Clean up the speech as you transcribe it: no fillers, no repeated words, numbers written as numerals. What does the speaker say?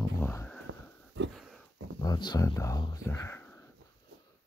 Outside the house there.